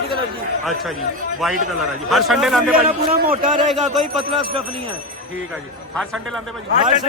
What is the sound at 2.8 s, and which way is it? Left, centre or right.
Speech, right.